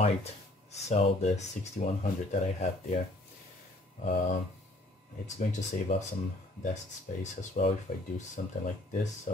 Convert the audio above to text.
Might sell the 6100 that I have there. It's going to save us some desk space as well if I do something like this.